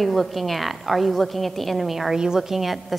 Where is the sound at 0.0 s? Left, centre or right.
Centre.